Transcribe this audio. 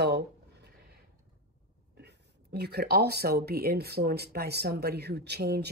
You could also be influenced by somebody who changes.